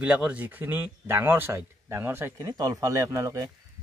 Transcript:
বিলাকৰ যিখিনি ডাঙৰ ছাইডখিনি তলফালে আপোনালোকে।